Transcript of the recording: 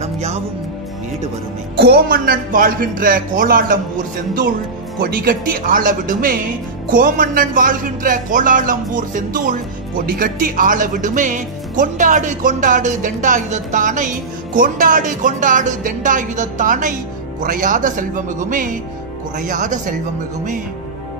யாவும் வீடு வருமே. கோமன்னன் வாழ்கின்ற கோலாலம்பூர் செந்தூள் கொடிகட்டி ஆளவிடுமே. கோமன்னன் வாழ்கின்ற கோலாலம்பூர் செந்தூள் கொடிகட்டி ஆளவிடுமே. கொண்டாடு கொண்டாடு தண்டாயுதத்தானை, கொண்டாடு கொண்டாடு தண்டாயுதத்தானை, குறையாத செல்வமிகுமே, குறையாத செல்வமிகுமே.